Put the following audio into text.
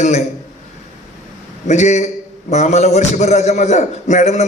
नाही. म्हणजे मग आम्हाला वर्षभर राजा माझा मॅडमना.